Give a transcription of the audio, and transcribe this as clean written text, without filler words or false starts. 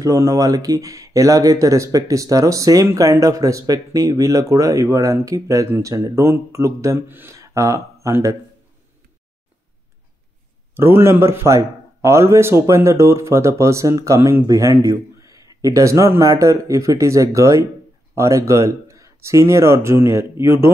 ఉన్న వాళ్ళకి ఎలాగైతే రెస్పెక్ట్ ఇస్తారో same kind of రెస్పెక్ట్ని వీళ్ళకు కూడా ఇవ్వడానికి ప్రయత్నించండి. Don't look them under. Rule number 5, always open the door for the person coming behind you. It does not matter if it is a guy or a girl, senior or junior. You don't.